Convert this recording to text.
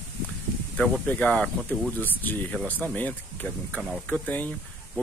Então eu vou pegar conteúdos de relacionamento, que é de um canal que eu tenho. Vou